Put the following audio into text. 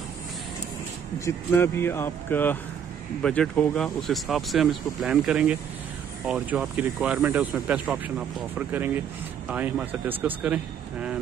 जितना भी आपका बजट होगा उस हिसाब से हम इसको प्लान करेंगे और जो आपकी रिक्वायरमेंट है उसमें बेस्ट ऑप्शन आपको ऑफ़र करेंगे। आए हमारे साथ डिस्कस करें।